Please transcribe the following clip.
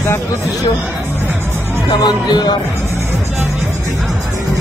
Так, тут еще командир.